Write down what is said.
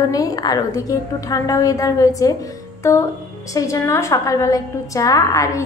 নেই, আর ওদিকে একটু ঠান্ডা ওয়েদার হয়েছে, তো সেই জন্য সকালবেলা একটু চা আর এই।